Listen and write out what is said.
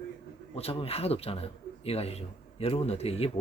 오차범위 하나도 없잖아요. 이해가시죠? 여러분 어떻게 이게?